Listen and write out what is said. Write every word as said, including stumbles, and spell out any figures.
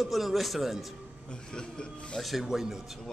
Open a restaurant. I say, why not?